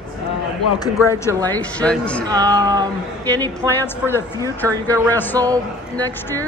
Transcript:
Well, congratulations. Thank you. Any plans for the future? Are you going to wrestle next year?